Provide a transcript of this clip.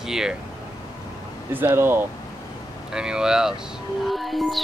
Here. Is that all? I mean, what else?